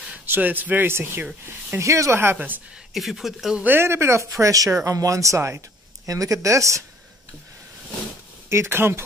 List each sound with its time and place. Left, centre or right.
0.3 s speech: right
1.8 s speech: right
2.3 s speech: right
2.9 s speech: centre
3.6 s speech: right
4.4 s speech: right
6.0 s speech: right
8.5 s speech: right